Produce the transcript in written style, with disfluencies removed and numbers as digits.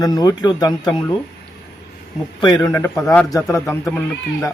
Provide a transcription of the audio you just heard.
నోట్లో దంతములు 32 అంటే 16 జతల దంతముల కింద.